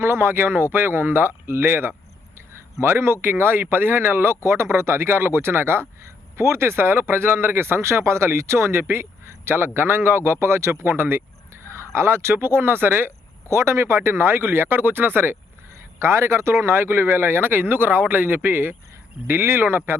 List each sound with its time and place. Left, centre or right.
0.0 s speech: right
16.0 s speech: right